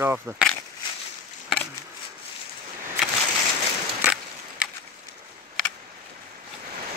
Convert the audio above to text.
Off the.